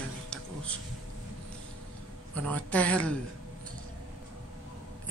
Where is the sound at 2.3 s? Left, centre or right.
Centre.